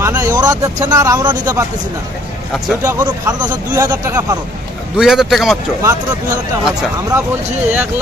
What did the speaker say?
মানে ওরা দিচ্ছে না আর আমরা নিতে পারতেছি না। আচ্ছা। দুইটা গরু ফারত আছে 2000 টাকা ফারত। 2000 টাকা মাত্র? মাত্র 2000 টাকা। আচ্ছা। আমরা বলছি 1।